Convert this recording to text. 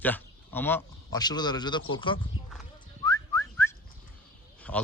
Gel. Ama aşırı derecede korkak.